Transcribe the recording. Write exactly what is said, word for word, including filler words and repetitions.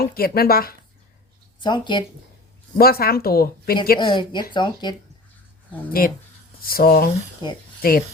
เจ็ดแม่นบ่ สองเจ็ด บ่สามตัวเป็นเจ็ด เออเจ็ดสองเจ็ด เจ็ดสอง เจ็ด เจ็ด